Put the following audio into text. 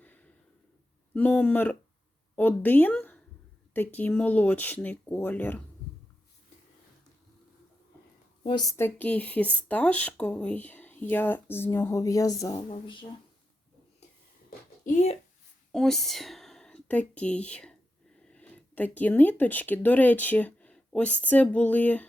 Номер 1, такий молочний колір. Ось такий фісташковий, я з нього в'язала вже. І ось такі ниточки. До речі, ось це були.